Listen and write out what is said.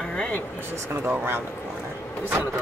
All right. It's just gonna go around the corner. We're just gonna go.